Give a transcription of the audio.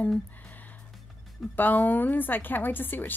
Bones. I can't wait to see what